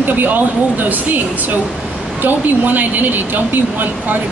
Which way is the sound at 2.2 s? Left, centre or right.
Right.